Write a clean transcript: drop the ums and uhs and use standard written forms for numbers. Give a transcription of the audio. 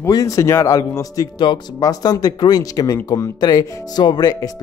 Voy a enseñar algunos TikToks bastante cringe que me encontré sobre